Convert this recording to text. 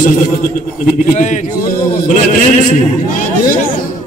बोले प्रेम से।